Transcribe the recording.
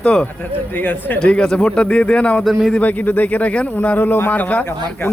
তো ঠিক আছে, ঠিক আছে, ভোটটা দিয়ে দেন। আমাদের মেহেদি ভাইকে একটু দেখে রাখেন, উনার হলো মার্কা।